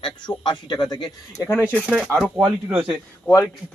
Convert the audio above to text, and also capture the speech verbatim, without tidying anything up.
একশো আশি টাকা থেকে। এখানে শেষ নয়, আরও কোয়ালিটি রয়েছে, কোয়ালিটি।